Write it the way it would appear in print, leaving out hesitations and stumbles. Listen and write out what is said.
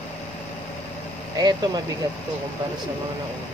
Ay, ito mabigat to kumpara sa mga nauna.